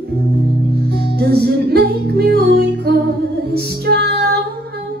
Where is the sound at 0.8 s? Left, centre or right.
Right.